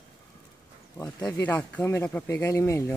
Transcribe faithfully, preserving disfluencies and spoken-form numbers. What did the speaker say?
Vou até virar a câmera para pegar ele melhor.